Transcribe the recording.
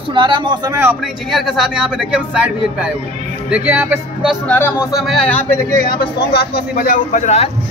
सुनहरा मौसम है, अपने इंजीनियर के साथ यहाँ पे देखिए हम साइड विजिट पे आए हुए हैं। देखिए यहाँ पे पूरा सुनहरा मौसम है। यहाँ पे देखिए, यहाँ पे सॉन्ग आसपास ही बज रहा है।